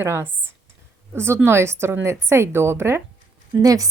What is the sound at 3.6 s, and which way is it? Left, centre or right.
Speech, right.